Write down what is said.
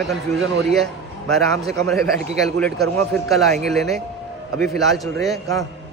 Confusion हो रही है, मैं आराम से कमरे में बैठ के कैलकुलेट करूँगा, फिर कल आएंगे लेने। अभी फ़िलहाल चल रहे हैं कहाँ?